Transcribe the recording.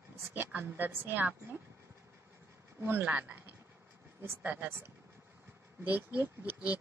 इसके अंदर से आपने ऊन लाना है इस तरह से। देखिए ये एक।